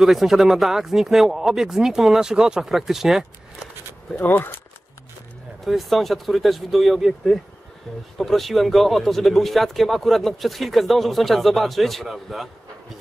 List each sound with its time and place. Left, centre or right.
0.0 s speech: centre
4.2 s speech: left
5.7 s speech: centre